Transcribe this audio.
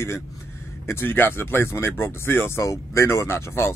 Until you got to the place when they broke the seal, so they know it's not your fault.